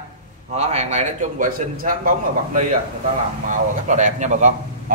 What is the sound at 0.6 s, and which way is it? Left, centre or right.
Speech, right.